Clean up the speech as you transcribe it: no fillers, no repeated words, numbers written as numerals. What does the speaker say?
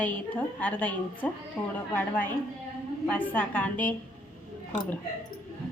इथं अर्धा इंच थोडं वाढवा आहे. 5-6 कांदे, खोबरं.